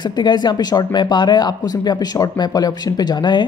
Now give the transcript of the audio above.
सकते हैं गाइस यहाँ पे शॉर्ट मैप आ रहा है, आपको सिंपली यहाँ पे शॉर्ट मैप वाले ऑप्शन पे जाना है।